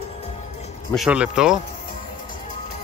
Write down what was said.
Μισό λεπτό.